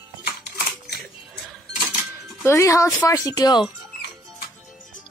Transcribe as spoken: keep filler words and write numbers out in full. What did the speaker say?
Let's see how far she go.